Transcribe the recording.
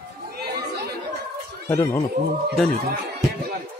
I don't know. No, Daniel.